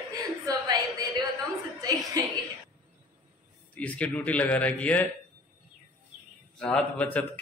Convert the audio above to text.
सफाई दे रहे हो तुम, सच्चाई नहीं है। तो इसकी ड्यूटी लगा रखी है रात बचत।